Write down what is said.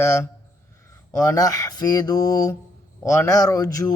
ওয়া নাহফিদু ওয়া নারজু।